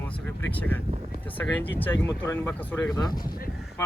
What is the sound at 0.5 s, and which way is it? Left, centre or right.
Speech, centre.